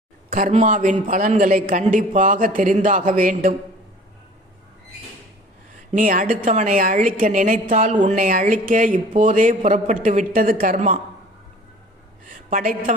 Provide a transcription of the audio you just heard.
கர்மாவின் பலன்களை கண்டிப்பாக தெரிந்தாக வேண்டும். நீ அடுத்தவனை அழிக்க நினைத்தால் உன்னை அழிக்க இப்போதே புறப்பட்டு விட்டது கர்மா. படைத்தவன்.